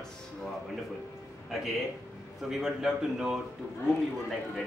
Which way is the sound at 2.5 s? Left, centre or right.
Centre.